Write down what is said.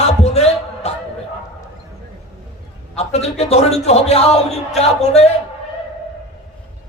বলে তা করে। আপনাদেরকে ধরে নিতে হবে, আওয়ামী লীগ যা বলে।